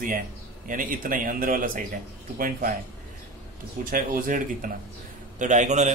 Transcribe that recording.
दिया है, यानी इतना ही अंदर वाला साइड है 2.5। तो पूछा है OZ कितना, तो डायगोनल है।